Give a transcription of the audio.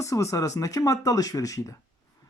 Sıvısı arasındaki madde alışverişiydi.